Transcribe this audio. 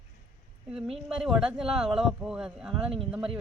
இது மீன் மாதிரி உடஞ்செல்லாம் அவ்வளோவா போகாது. அதனால் நீங்கள் இந்த மாதிரி.